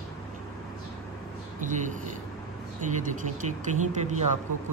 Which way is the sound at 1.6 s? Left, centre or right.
Right.